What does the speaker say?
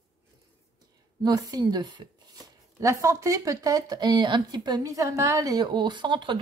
Nos signes de feu. La santé peut-être est un petit peu mise à mal et au centre.